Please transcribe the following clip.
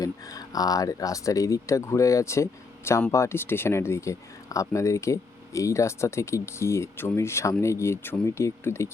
আর রাস্তার এদিকটা ঘুরে গেছে চাম্পাহাটি স্টেশনের দিকে। আপনাদেরকে এই রাস্তা থেকে গিয়ে জমির সামনে গিয়ে জমিটি একটু দেখি।